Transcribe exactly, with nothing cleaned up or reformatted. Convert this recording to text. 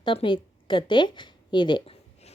ಪ್ರಾಥಮಿಕತೆ ಇದೆ.